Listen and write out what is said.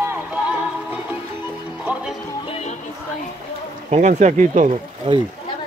Pónganse aquí todo, ahí.